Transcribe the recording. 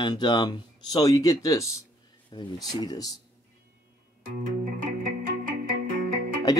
And so you get this. You can see this. I